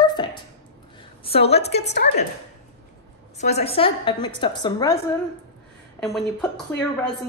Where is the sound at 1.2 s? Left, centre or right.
Centre.